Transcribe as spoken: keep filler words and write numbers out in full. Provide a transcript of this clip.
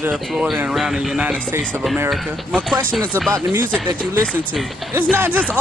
Florida and around the United States of America. My question is about the music that you listen to. It's not just